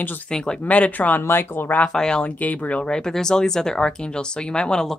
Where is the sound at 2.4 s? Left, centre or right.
Left.